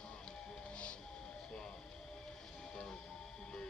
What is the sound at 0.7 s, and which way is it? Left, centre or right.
Music, left.